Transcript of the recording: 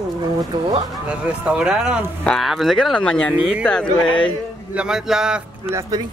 Las restauraron. Ah, pensé que eran las mañanitas, güey. Las pedí.